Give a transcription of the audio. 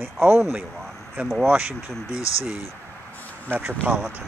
The only one in the Washington, D.C. metropolitan